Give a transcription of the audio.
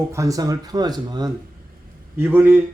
관상을 평하지만 이분이